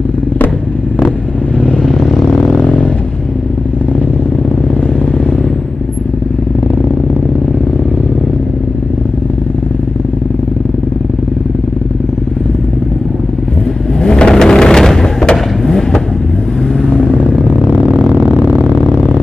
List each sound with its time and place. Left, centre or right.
14.0 s vehicle: left
14.3 s rain: left
14.9 s fireworks: centre